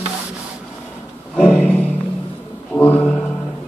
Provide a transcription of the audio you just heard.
They were.